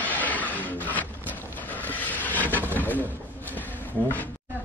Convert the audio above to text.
Hı?